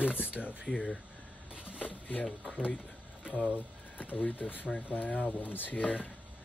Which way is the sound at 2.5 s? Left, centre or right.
Left.